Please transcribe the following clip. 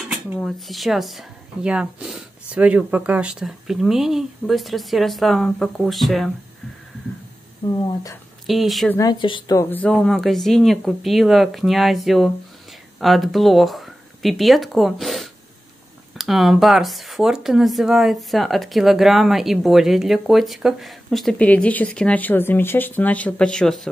Вот, сейчас я сварю пока что пельмени, быстро с Ярославом покушаем. Вот. И еще знаете что, в зоомагазине купила князю от блох пипетку. Барс Форте называется, от килограмма и более для котиков, потому что периодически начала замечать, что начал почесывать.